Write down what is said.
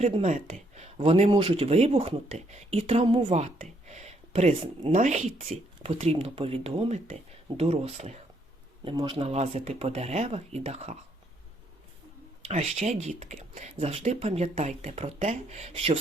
Предмети. Вони можуть вибухнути і травмувати. При знахідці потрібно повідомити дорослих. Не можна лазити по деревах і дахах. А ще, дітки, завжди пам'ятайте про те, що в